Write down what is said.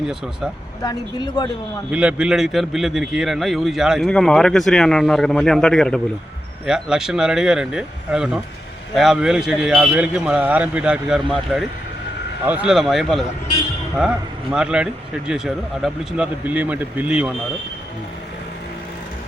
చేసుకున్నాం సార్. దానికి బిల్లు కూడా ఇవ్వమన్నారు. బిల్లు అడిగితే బిల్లు దీనికి ఇయ్యరన్నా ఎవరు చాలా. ఎందుకమ్మా ఆరోగ్యశ్రీ అని అన్నారు కదా, మళ్ళీ ఎంత అడిగారు డబ్బులు? 1.5 లక్షలు అడిగారండి. అడగటం 50,000కి సెట్, 50,000కి మన ఆర్ఎంపీ డాక్టర్ గారు మాట్లాడి, అవసరం లేదమ్మా ఏం పర్లేదా, మాట్లాడి సెట్ చేశారు. ఆ డబ్బులు ఇచ్చిన తర్వాత బిల్లు ఇవ్వమంటే బిల్లు ఇవ్వమన్నారు.